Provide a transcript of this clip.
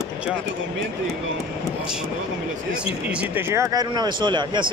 Esto con viento y cuando va con velocidad. Y si te llega a caer una vez sola, ¿qué haces?